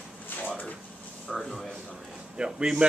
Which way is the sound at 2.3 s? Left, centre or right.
Right.